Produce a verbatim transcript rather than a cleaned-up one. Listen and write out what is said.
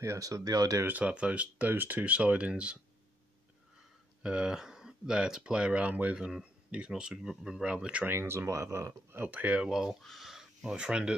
Yeah, so the idea is to have those those two sidings uh, there to play around with, and you can also run around the trains and whatever up here while my friend.